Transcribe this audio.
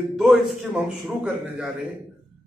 दो स्कीम हम शुरू करने जा रहे हैं।